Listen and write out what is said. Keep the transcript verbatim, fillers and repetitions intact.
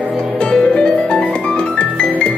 (no speech)